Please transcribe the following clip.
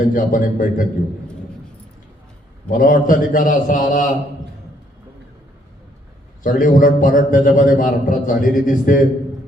यांची आपण एक बैठक घेऊ. मला वाटतं निकाल असा आला, सगळी उलटपालट त्याच्यामध्ये महाराष्ट्रात झालेली दिसते.